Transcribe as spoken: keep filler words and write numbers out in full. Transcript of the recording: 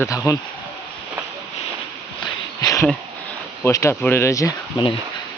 থাকুন, পোস্টার পড়ে রয়েছে, মানে।